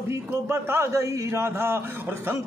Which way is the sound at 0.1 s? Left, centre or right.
Right.